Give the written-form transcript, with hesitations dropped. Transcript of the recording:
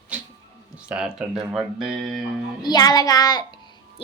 Saturday birthday. ఇవాళ.